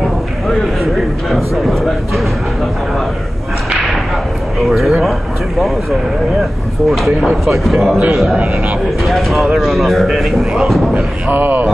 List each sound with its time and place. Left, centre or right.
0.5 s speech: centre
4.6 s speech: centre
11.2 s speech: right